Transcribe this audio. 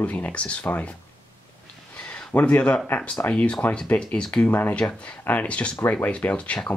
Of your Nexus 5. One of the other apps that I use quite a bit is GooManager, and it's just a great way to be able to check on